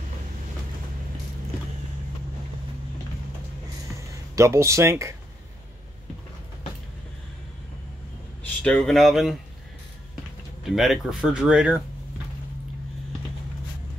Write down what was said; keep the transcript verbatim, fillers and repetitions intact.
Double sink, stove and oven, Dometic refrigerator.